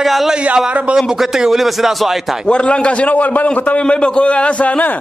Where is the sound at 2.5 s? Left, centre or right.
Left.